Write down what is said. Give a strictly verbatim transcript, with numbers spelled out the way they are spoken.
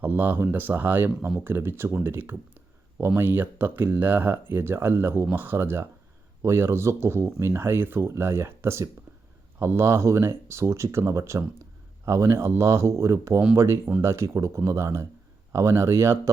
അള്ളാഹുവിന്റെ സഹായം നമുക്ക് ലഭിച്ചുകൊണ്ടിരിക്കും. ഒമൻ യത്തഖില്ലാഹ യജ്അൽ ലഹു മഖ്റജ വയർസുഖുഹു മിൻ ഹൈഥു ലാ യഹ്തസിബ്. അള്ളാഹുവിനെ സൂക്ഷിക്കുന്ന പക്ഷം അവന് അള്ളാഹു ഒരു പോംവഴി ഉണ്ടാക്കി കൊടുക്കുന്നതാണ്. അവനറിയാത്ത.